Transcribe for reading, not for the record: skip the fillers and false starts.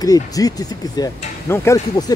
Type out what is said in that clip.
Acredite se quiser. Não quero que você